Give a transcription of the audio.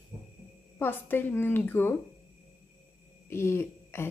Пастель Мюнго. И